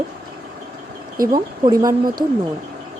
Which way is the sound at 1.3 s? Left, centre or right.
Centre.